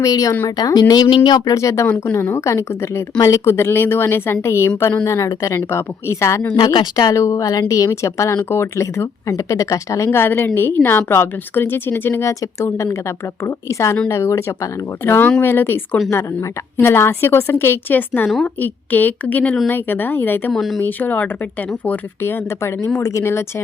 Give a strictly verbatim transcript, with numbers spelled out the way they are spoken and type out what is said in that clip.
Video అనమాట. నిన్న ఈవినింగే upload చేద్దాం అనుకున్నాను, కానీ కుదరలేదు. మళ్ళీ కుదరలేదు అనేసి అంటే ఏం పని ఉందని అడుగుతారండి పాపం. ఈసారి నుండి నా కష్టాలు అలాంటి ఏమి చెప్పాలనుకోవట్లేదు. అంటే పెద్ద కష్టాలేం కాదులేండి, నా ప్రాబ్లమ్స్ గురించి చిన్న చిన్నగా చెప్తూ ఉంటాను కదా అప్పుడప్పుడు. ఈసారి నుండి అవి కూడా చెప్పాలనుకోవట్లేదు, రాంగ్ వేలో తీసుకుంటున్నారు అనమాట. ఇంకా లాస్ట్ కోసం కేక్ చేస్తున్నాను. ఈ కేక్ గిన్నెలు ఉన్నాయి కదా, ఇదైతే మొన్న మీషోలో ఆర్డర్ పెట్టాను, ఫోర్ ఫిఫ్టీ ఎంత పడింది, మూడు గిన్నెలు వచ్చాయి.